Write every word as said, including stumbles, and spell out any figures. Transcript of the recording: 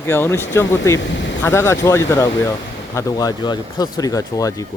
이게 어느 시점부터 이 바다가 좋아지더라고요. 파도가 좋아지고 파도 소리가 좋아지고.